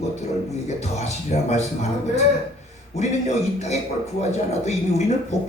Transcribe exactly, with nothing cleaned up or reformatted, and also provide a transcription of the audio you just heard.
것들을 우리에게 더하시리라 말씀하는 것처럼 우리는요, 이 땅의 걸 구하지 않아도 이미 우리는 복.